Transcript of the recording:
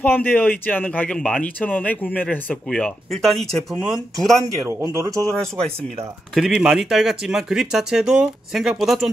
포함되어 있지 않은 가격 12,000원에 구매를 했었고요. 일단 이 제품은 두 단계로 온도를 조절할 수가 있습니다. 그립이 많이 딸갔지만 그립 자체도 생각보다.